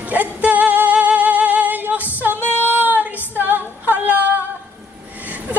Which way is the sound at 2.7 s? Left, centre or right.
Right.